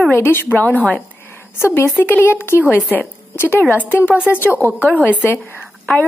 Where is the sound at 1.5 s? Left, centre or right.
Left.